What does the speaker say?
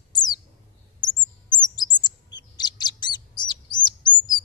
(no speech)